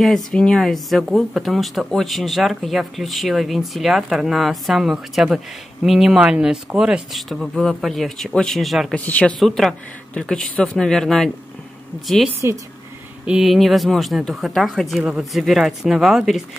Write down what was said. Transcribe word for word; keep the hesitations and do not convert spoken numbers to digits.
Я извиняюсь за гул, потому что очень жарко. Я включила вентилятор на самую хотя бы минимальную скорость, чтобы было полегче. Очень жарко. Сейчас утро, только часов, наверное, десять. И невозможная духота. Ходила вот забирать на Wildberries.